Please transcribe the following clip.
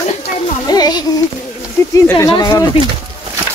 चुटिन्छ।